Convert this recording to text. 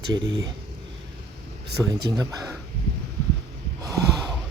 เจดีย์ สวยจริงๆครับ